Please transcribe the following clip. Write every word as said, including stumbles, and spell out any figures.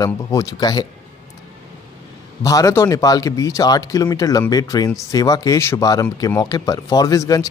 हो चुका है। भारत और नेपाल के बीच आठ किलोमीटर लंबे ट्रेन सेवा के शुभारंभ के मौके पर फॉरबिसगंज।